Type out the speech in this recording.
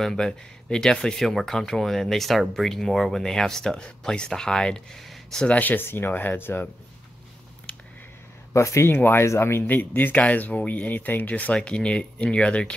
But they definitely feel more comfortable, and they start breeding more when they have stuff, place to hide. So that's just, you know, a heads up. But feeding wise, I mean, these guys will eat anything, just like in your other.